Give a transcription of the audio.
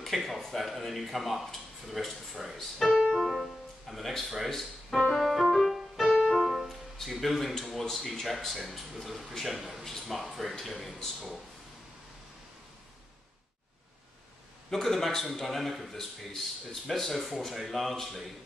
Kick off that and then you come up for the rest of the phrase. And the next phrase. So you're building towards each accent with a little crescendo, which is marked very clearly in the score. Look at the maximum dynamic of this piece. It's mezzoforte largely,